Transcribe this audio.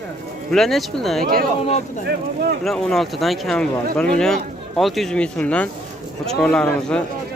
Bular nechi puldan aka? 16dan. Bular 16dan kam bor. 1 million 600 ming so'mdan qo'chqorlarimizni.